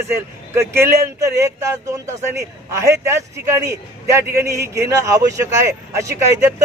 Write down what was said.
असेल, केल्यानंतर 1 तास 2 तासांनी आहे त्याच ठिकाणी त्या ठिकाणी ही घेणं आवश्यक आहे, अशी कायद्यात.